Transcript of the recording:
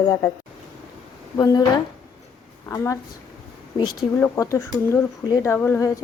দেখাচ্ছি। বন্ধুরা, আমার মিষ্টিগুলো কত সুন্দর ফুলে ডাবল হয়েছে।